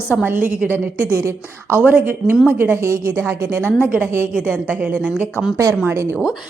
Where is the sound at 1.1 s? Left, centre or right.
Right.